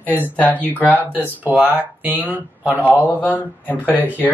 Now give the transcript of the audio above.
Is that you grab this black thing on all of them and put it here.